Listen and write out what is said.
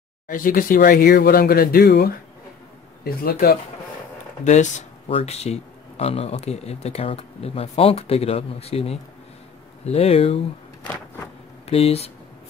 As you can see right here, what I'm gonna do is look up this worksheet. I don't know, okay, if the camera, if my phone could pick it up, excuse me. Hello. Please.